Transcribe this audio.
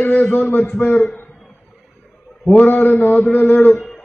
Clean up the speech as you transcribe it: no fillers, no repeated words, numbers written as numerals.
Railway zone మర్చిపోయారు. పోరాడే నాదుడే లేడు.